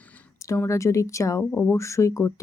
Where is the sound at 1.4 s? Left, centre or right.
Centre.